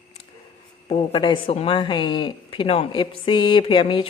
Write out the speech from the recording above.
ปู่ก็ได้ส่งมาให้พี่น้อง FC เพื่อมี